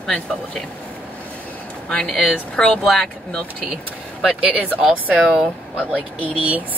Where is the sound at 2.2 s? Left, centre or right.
Left.